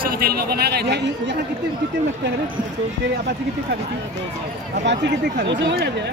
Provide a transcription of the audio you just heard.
तेल में बना गए। यहाँ कितने कितने लगते हैं रे? तो तेरे अपाची कितनी खाली थी? अपाची कितनी खाली? हो जाते हैं।